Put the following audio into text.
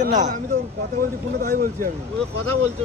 না। আমি তো কথা বলছি ফোনে, তাই বলছি আমি। কথা বলছি।